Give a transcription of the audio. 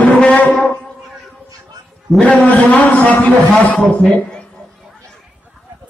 मेरा नौजवान साथियों, खास तौर से।